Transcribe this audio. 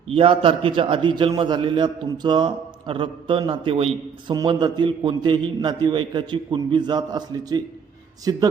या तारखेच्या आधी जन्म झालेल्या तुमचा रक्त नातेवाईक संबंधातील कोणत्याही नातेवाईकाची कुणबी जात असल्याचे सिद्ध.